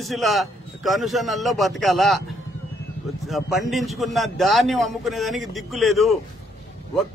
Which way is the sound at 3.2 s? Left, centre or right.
Centre.